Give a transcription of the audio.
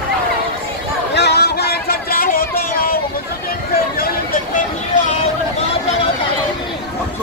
你好，欢迎参加活动哦！我们这边可以留言给各位哦，我们加油打气。